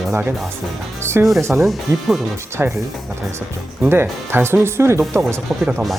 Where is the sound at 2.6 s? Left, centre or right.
Right.